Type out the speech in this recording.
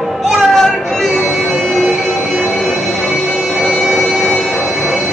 Och det är